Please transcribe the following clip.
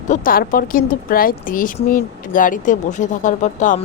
তো তারপর কিন্তু প্রায় 30 মিনিট গাড়িতে বসে থাকার পর তো।